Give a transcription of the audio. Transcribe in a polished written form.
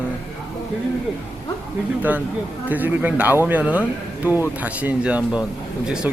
일단 돼지불백 나오면은 또 다시 이제 한번 음식.